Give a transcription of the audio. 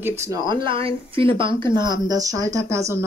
Gibt's nur online. Viele Banken haben das Schalterpersonal.